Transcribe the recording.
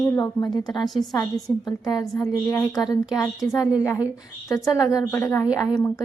व्लॉगमध्ये. तर अशी साधी सिंपल तयार झालेली आहे, कारण की आरती झालेली आहे. तर चला, गडबड घाई आहे मग.